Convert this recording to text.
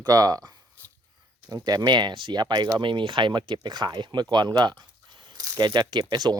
ก็ ตั้งแต่แม่เสียไปก็ไม่มีใครมาเก็บไปขาย เมื่อก่อนก็ แกจะเก็บไปส่ง